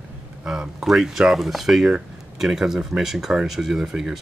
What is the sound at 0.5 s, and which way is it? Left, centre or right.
Speech, centre.